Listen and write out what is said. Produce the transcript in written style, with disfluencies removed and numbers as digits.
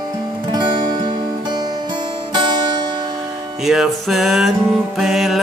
อย่าฝืนไป